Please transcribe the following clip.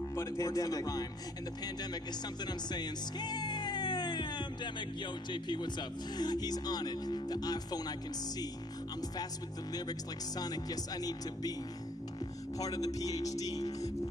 But it worked for the rhyme. And the pandemic is something I'm saying. Scamdemic. Yo, JP, what's up? He's on it. The iPhone I can see. I'm fast with the lyrics like Sonic. Yes, I need to be part of the PhD.